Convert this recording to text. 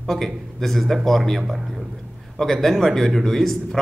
Okay, this is the cornea part you will get. Okay, then what you have to do is